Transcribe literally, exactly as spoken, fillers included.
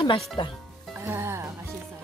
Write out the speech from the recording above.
맛있다. 아, 맛있어요.